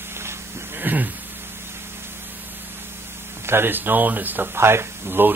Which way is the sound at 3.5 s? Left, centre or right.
Right.